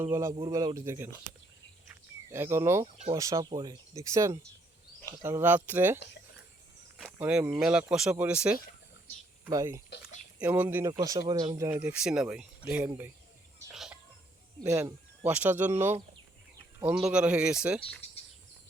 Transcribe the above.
সকালবেলা ভোরবেলা উঠে দেখেন এখনও কুয়াশা পড়ে, দেখছেন? কারণ রাত্রে মানে মেলা কুয়াশা পড়েছে ভাই। এমন দিনে কুয়াশা পড়ে আমি জানি দেখছি না ভাই। দেখেন ভাই, দেখেন কুয়াশার জন্য অন্ধকার হয়ে গেছে।